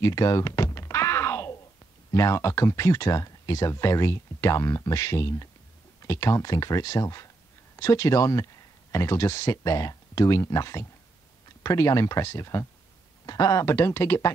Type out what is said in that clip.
You'd go, "Ow!" Now, a computer is a very dumb machine. It can't think for itself. Switch it on, and it'll just sit there, doing nothing. Pretty unimpressive, huh? But don't take it back.